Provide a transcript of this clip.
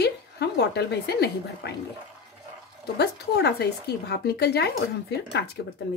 हम बॉटल में इसे नहीं भर पाएंगे। तो बस थोड़ा सा इसकी भाप निकल जाए और हम फिर कांच के बर्तन में।